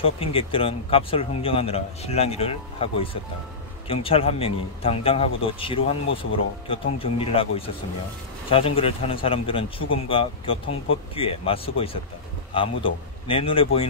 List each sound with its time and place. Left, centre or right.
0.0 s speech: centre